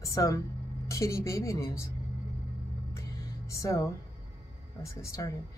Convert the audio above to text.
Some kitty baby news. So let's get started.